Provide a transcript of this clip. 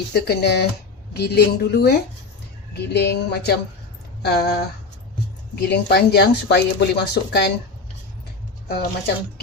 Kita kena giling dulu eh. Giling macam giling panjang supaya boleh masukkan macam.